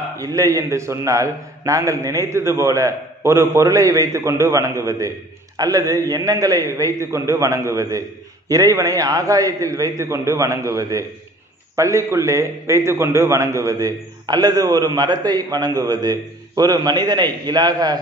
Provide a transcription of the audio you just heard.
இல்லை என்று சொன்னால் நாங்கள் நினைத்தது போல ஒரு பொருளை வைத்துக்கொண்டு வணங்குவது அல்லது எண்ணங்களை வைத்துக்கொண்டு வணங்குவது, இறைவனை ஆகாயத்தில் வைத்துக்கொண்டு வணங்குவது, பள்ளிக்குள்ளே வைத்துக்கொண்டு வணங்குவது அல்லது ஒரு மரத்தை வணங்குவது, ஒரு மனிதனை இலாகாக.